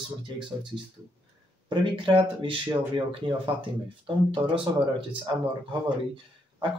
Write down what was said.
Smrti exorcistu. Prvýkrát vyšiel v jeho knihe o Fatime. V tomto rozhovore otec Amorth hovorí, ako